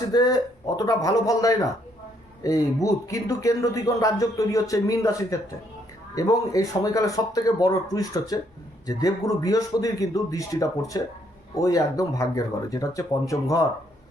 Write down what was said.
রাশিতে অতটা ভালো ফল দেয় না এই বুধ, কিন্তু কেন্দ্র ত্রিকোণ রাজ্য তৈরি হচ্ছে মীন রাশির ক্ষেত্রে। এবং এই সময়কালে সব থেকে বড় টুইস্ট হচ্ছে যে দেবগুরু বৃহস্পতির কিন্তু দৃষ্টিটা পড়ছে ওই একদম ভাগ্যের ঘরে, যেটা হচ্ছে পঞ্চম ঘর।